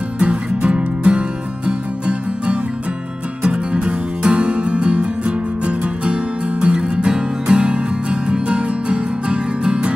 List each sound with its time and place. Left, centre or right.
0.2 s music: right